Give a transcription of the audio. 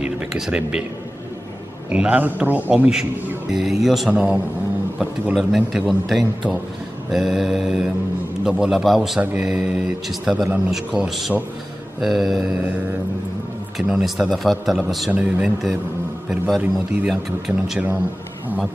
Perché sarebbe un altro omicidio. Io sono particolarmente contento dopo la pausa che c'è stata l'anno scorso, che non è stata fatta la Passione Vivente per vari motivi, anche perché non c'erano manco